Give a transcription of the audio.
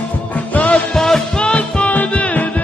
ತತ್ಪ.